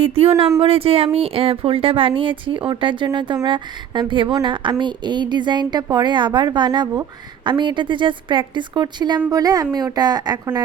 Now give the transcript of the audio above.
দ্বিতীয় নম্বরে যে আমি ফুলটা বানিয়েছি ওটার জন্য তোমরা ভেবো না, আমি এই ডিজাইনটা পরে আবার বানাবো। আমি এটাতে জাস্ট প্র্যাকটিস করছিলাম বলে আমি ওটা এখন আর।